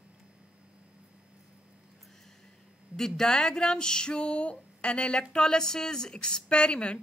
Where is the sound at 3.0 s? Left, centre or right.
Centre.